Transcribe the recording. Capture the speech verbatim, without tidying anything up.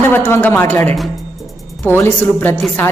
మానవత్వంగా మాట్లాడండి. పోలీసులు ప్రతిసారి.